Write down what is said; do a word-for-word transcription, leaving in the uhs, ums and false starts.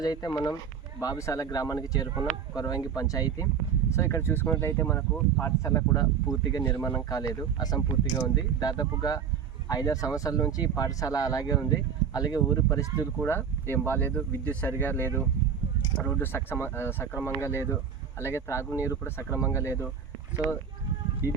అయితే మనం బాబుసాల గ్రామానికి చేరుకున్నాం, కొరవంగి పంచాయతీ. సో ఇక్కడ చూసుకున్నట్లయితే మనకు పాఠశాల కూడా పూర్తిగా నిర్మాణం కాలేదు, అసంపూర్తిగా ఉంది. దాదాపుగా ఐదారు సంవత్సరాల నుంచి పాఠశాల అలాగే ఉంది. అలాగే ఊరి పరిస్థితులు కూడా ఏం బాగాలేదు, విద్యుత్ సరిగా లేదు, రోడ్డు సక్రమ సక్రమంగా లేదు, అలాగే త్రాగునీరు కూడా సక్రమంగా లేదు. సో ఇది.